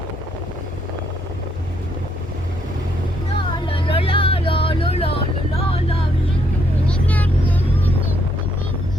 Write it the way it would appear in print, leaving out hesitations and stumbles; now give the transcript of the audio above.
La la la la la la la la la.